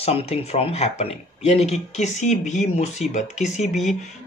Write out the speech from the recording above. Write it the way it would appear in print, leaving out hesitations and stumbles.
Something from happening, यानी कि किसी भी मुसीबत, किसी भी